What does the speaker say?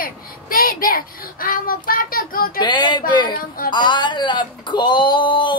Baby, I'm about to go to Baby, the bottom of the I am cold.